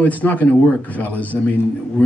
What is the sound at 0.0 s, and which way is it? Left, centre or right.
Speech, left.